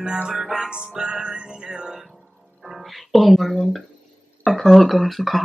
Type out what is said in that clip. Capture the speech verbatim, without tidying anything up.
Never expire. Oh my god. I can't, guys, I can't.